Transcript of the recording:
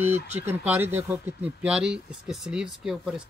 चिकनकारी देखो कितनी प्यारी, इसके स्लीव्स के ऊपर।